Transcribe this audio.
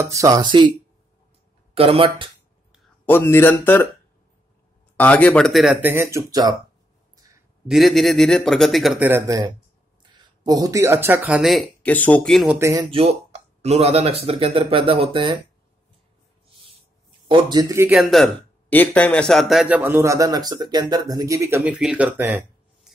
साहसी, कर्मठ और निरंतर आगे बढ़ते रहते हैं, चुपचाप धीरे धीरे धीरे प्रगति करते रहते हैं। बहुत ही अच्छा खाने के शौकीन होते हैं जो अनुराधा नक्षत्र के अंदर पैदा होते हैं। और जिंदगी के अंदर एक टाइम ऐसा आता है जब अनुराधा नक्षत्र के अंदर धन की भी कमी फील करते हैं।